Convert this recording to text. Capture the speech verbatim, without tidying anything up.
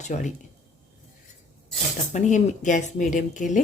ज्वारी. आता आपण हे गॅस मिडियम केले.